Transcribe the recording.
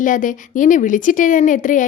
ഇല്ലാതെ നീ എന്നെ വിളിച്ചിട്ടേ തന്നെ എത്രയായി?